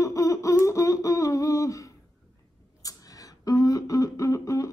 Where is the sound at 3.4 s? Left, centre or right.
Left.